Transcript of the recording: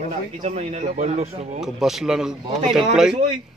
Kabasla ng butterfly.